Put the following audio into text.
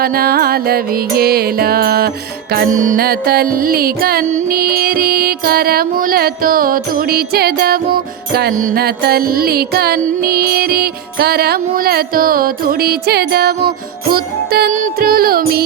నాలవియేలా. కన్న తల్లి కన్నీరి కరములతో తుడిచెదము, కన్న తల్లి కన్నీరి కరములతో తుడిచెదము. పుత్తంత్రులు.